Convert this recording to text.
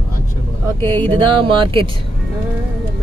Okay, இதுதான் market.